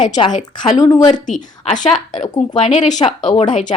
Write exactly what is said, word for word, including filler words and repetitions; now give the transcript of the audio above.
आहेत. खालून वरती अशा कुंकवाने रेषा ओढायच्या.